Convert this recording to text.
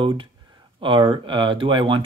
Or do I want